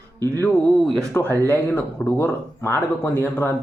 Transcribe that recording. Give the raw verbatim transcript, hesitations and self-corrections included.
ಇಲ್ಲೂ ಎಷ್ಟು ಹಳ್ಳ್ಯಾಗಿನ ಹುಡುಗರು ಮಾಡ್ಬೇಕು ಒಂದು ಏನರ.